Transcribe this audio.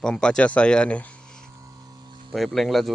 पंपाच्या साहाय्याने पाईपलाईनला.